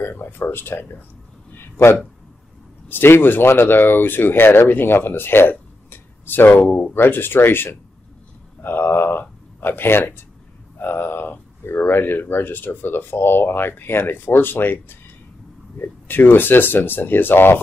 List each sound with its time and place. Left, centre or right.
0.0 s speech: left
1.5 s a sound: left
2.9 s speech: left